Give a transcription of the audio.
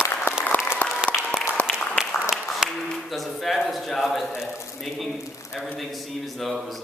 She does a fabulous job at making everything seem as though it was